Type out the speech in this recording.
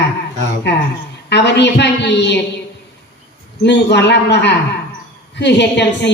ครับ ค่ะ เอาวันนี้ฟังอีกหนึ่งก่อนลำเนาะค่ะ คือเฮ็ดจังซี